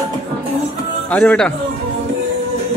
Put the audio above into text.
आ जाओ बेटा।